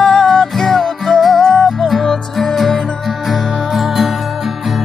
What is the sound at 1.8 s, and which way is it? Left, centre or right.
Music, centre.